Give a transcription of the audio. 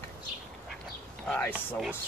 Hai să.